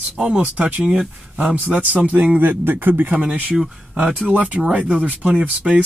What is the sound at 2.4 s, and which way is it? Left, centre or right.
Speech, right.